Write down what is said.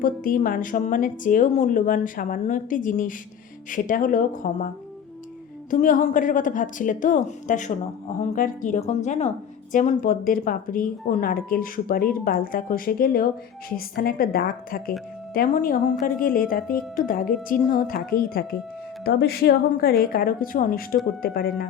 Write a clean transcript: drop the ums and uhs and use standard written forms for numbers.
সম্পত্তি মান সম্মানের চেয়েও মূল্যবান সামান্য একটি জিনিস, সেটা হলো ক্ষমা। তুমি অহংকারের কথা ভাবছিলে তো? তা শোনো, অহংকার কীরকম জানো? যেমন পদ্মের পাপড়ি ও নারকেল সুপারির বালতা খসে গেলেও সে স্থানে একটা দাগ থাকে, তেমনই অহংকার গেলে তাতে একটু দাগের চিহ্ন থাকেই থাকে। তবে সে অহংকারে কারো কিছু অনিষ্ট করতে পারে না।